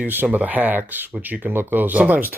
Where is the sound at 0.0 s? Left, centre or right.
Right.